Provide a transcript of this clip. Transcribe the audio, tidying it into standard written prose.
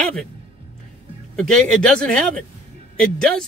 It. Okay, it doesn't have it. It does.